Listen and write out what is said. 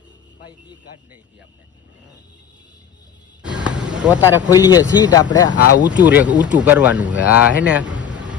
ભાઈ, કી કાઢ નાખી આપણે. તો અત્યારે ખોલી છે સીટ આપણે. આ ઊંચું કરવાનું છે આ હે ને.